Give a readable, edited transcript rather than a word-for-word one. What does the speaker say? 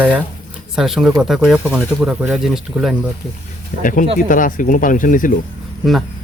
স্যারের সঙ্গে কথা কইয়া ফর্মালিটি পুরা কইরা জিনিসগুলো আনবো আর কি। এখন কি তারা আজকে কোনো পারমিশন নিছিল? না।